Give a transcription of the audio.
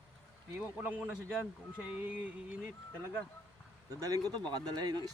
Iwan ko lang muna siya dyan kung siya iinit talaga. Dadalhin ko to, baka dalahin ng